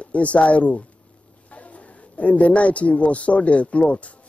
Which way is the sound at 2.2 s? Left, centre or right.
Left.